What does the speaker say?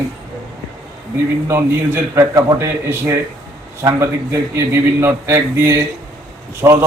বিভিন্ন নিউজের প্রেক্ষাপটে এসে সাংবাদিকদেরকে বিভিন্ন ট্যাগ দিয়ে।